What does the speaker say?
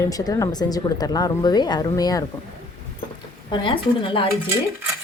நிமிஷத்தில் நம்ம செஞ்சு கொடுத்துடலாம். ரொம்பவே அருமையாக இருக்கும். பாருங்கள், சூடு நல்லா ஆறிச்சு.